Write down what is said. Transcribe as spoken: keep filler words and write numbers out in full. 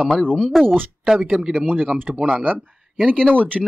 மாதிரி ரொம்ப ஒஸ்ட்டாக விக்ரம் கிட்ட மூஞ்ச காமிச்சிட்டு போனாங்க. எனக்கு என்ன ஒரு சின்ன